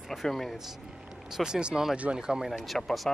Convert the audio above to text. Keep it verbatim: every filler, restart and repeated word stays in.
A few minutes. So since naona jua ni kama inanichapa sana.